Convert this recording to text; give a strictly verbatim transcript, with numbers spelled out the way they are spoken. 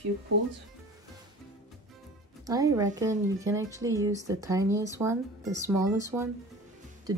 Few pulls. I reckon you can actually use the tiniest one, the smallest one, to